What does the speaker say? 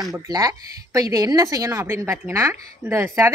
புட்டில் இப்போ இதை என்ன செய்யணும் அப்படின்னு பார்த்தீங்கன்னா, இந்த சதை.